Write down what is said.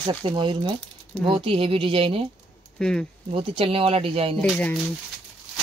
सकते मयूर में बहुत ही हेवी डिजाइन है, बहुत ही चलने वाला डिजाइन है। डिजाइन।